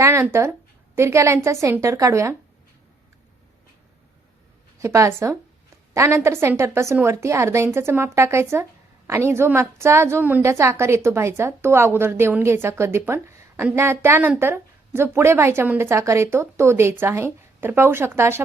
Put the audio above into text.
त्यानंतर तिरक्या लाईनचा सेंटर काढूया. हे पहा असं. त्यानंतर सेंटरपासून वरती अर्धा इंचाचं माप टाकायचं आणि जो मागचा जो मुंड्याचा आकार येतो बाहीचा तो अगोदर देऊन घ्यायचा कधी पण, आणि त्यानंतर जो पुढे बाहीच्या मुंड्याचा आकार येतो तो द्यायचा आहे. तर पाहू शकता अशा.